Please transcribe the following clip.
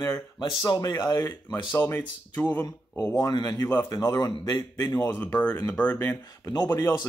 There. My cellmates, two of them, well, one, and then he left another one. They knew I was the bird in the Birdman, but nobody else.